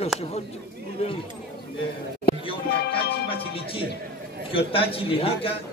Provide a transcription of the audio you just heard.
Γεωργακάκη Βασιλική, Χιωτάκη Λιλίκα.